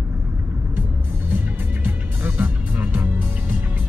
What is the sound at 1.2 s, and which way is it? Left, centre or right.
Music, right.